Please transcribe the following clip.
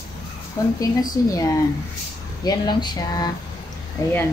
Konting asin yan. Yan lang siya. Ayan.